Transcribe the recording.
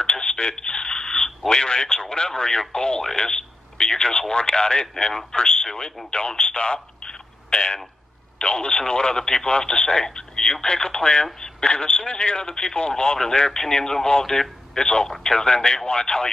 To spit lyrics or whatever your goal is, but you just work at it and pursue it and don't stop and don't listen to what other people have to say. You pick a plan, because as soon as you get other people involved and their opinions involved, dude, it's over. Because then they want to tell you.